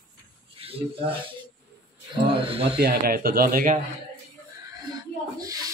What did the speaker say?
और बत्ती आएगा तो जलेगा।